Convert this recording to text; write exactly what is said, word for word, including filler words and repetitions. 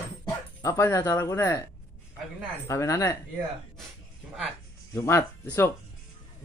Apa ya acara gue nek? Kawinan. Kawinane? Iya. Jumat. Jumat besok.